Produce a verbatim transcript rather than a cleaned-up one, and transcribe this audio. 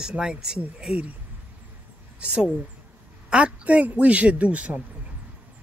nineteen eighty. So I think we should do something.